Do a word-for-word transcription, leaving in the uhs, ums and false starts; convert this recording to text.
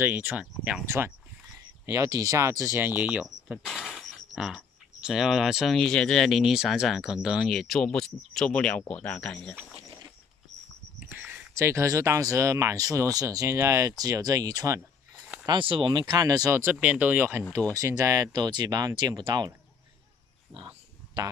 这一串、两串，然后底下之前也有，啊，只要它剩一些这些零零散散，可能也做不做不了果。大家看一下，这棵树当时满树都是，现在只有这一串了。当时我们看的时候，这边都有很多，现在都基本上见不到了，啊。